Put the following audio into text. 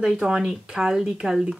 Dai toni caldi caldi.